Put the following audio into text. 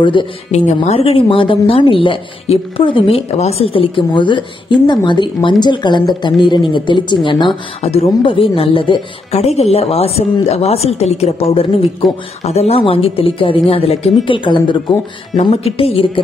பொழுது நீங்க மார்கழி மாதம் தான் இல்லை, எப்பொழுதுமே வாசல் தெளிக்கும் போது இந்த மாதிரி மஞ்சள் கலந்த தண்ணீரை நீங்க தெளிச்சிங்கன்னா அது ரொம்பவே நல்லது. கடைகள்ல வாசல் தெளிக்கிற பவுடர்னு விற்கும், அதெல்லாம் வாங்கி தெளிக்காதீங்க, அதுல கெமிக்கல் கலந்துருக்கும். நம்ம கிட்ட இருக்கிற